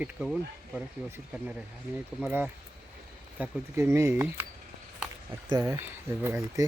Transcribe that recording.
चिटकवून परत व्यवस्थित करणार आहे. आणि तुम्हाला दाखवतो की मी आत्ता हे बघा इथे.